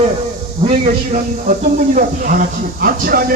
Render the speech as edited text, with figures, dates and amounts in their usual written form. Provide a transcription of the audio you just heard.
위에 계시는 어떤 분이라 다 같이 아침하면.